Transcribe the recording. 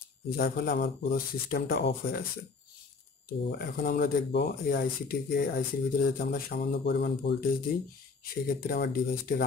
যার ফলে আমার পুরো সিস্টেমটা অফ হয়ে আছে। তো এখন আমরা দেখব এই আইসির ভিতরে যদি আমরা সামান্য পরিমাণ ভোল্টেজ দিই, সেক্ষেত্রে আমার ডিভাইসটি।